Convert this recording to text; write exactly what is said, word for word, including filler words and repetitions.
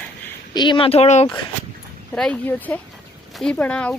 એમાં થોડોક રહી ગયો છે, એ પણ આ.